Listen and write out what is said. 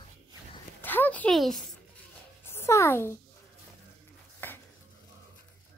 თათრის. საი.